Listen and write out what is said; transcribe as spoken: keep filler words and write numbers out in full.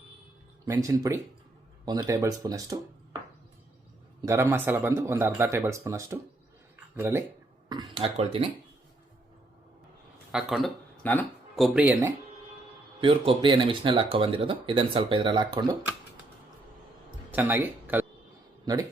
ಮೆಣಸಿನ ಪುಡಿ ಒಂದು ಟೇಬಲ್ ಸ್ಪೂನಷ್ಟು, ಗರಂ ಮಸಾಲ ಬಂದು ಒಂದು ಅರ್ಧ ಟೇಬಲ್ ಸ್ಪೂನಷ್ಟು ಇದರಲ್ಲಿ ಹಾಕ್ಕೊಳ್ತೀನಿ. ಹಾಕ್ಕೊಂಡು ನಾನು ಕೊಬ್ಬರಿ ಎಣ್ಣೆ, ಪ್ಯೂರ್ ಕೊಬ್ಬರಿ ಎಣ್ಣೆ ಮಿಷಿನಲ್ಲಿ ಹಾಕ್ಕೊಬಂದಿರೋದು, ಇದನ್ನು ಸ್ವಲ್ಪ ಇದರಲ್ಲಿ ಹಾಕ್ಕೊಂಡು ಚೆನ್ನಾಗಿ ಕಲ್ ನೋಡಿ.